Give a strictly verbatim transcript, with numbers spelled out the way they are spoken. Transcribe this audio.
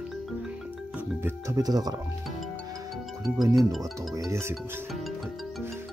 すごいベッタベタだから、これぐらい粘土があった方がやりやすいかもしれない。これ。